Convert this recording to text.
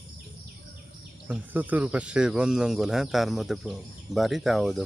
চতুর্পাশে বন জঙ্গল, হ্যাঁ, তার মধ্যে বাড়ি, তাও।